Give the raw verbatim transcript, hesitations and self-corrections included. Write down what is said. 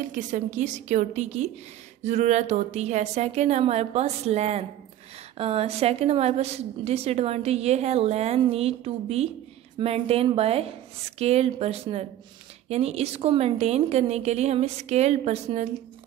किस्म की सिक्योरिटी की ज़रूरत होती है। सेकंड हमारे पास लैन। सेकंड हमारे पास डिसएडवांटेज ये है, LAN need to be maintain by skilled personnel, यानी इसको मेंटेन करने के लिए हमें स्किल्ड पर्सनल।